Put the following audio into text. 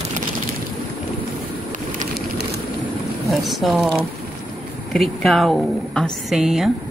É só clicar a senha.